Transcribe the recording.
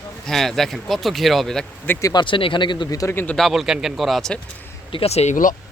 হ্যাঁ দেখেন কত ঘের হবে, দেখতে পাচ্ছেন এখানে কিন্তু ভিতরে কিন্তু double can can করা আছে, ঠিক আছে। এগুলো।